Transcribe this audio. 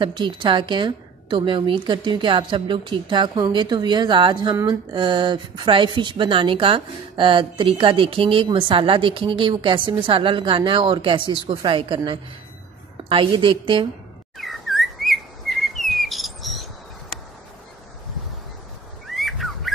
सब ठीक ठाक हैं। तो मैं उम्मीद करती हूँ कि आप सब लोग ठीक ठाक होंगे। तो व्यूअर्स, आज हम फ्राई फ़िश बनाने का तरीका देखेंगे, एक मसाला देखेंगे कि वो कैसे मसाला लगाना है और कैसे इसको फ्राई करना है। आइए देखते हैं।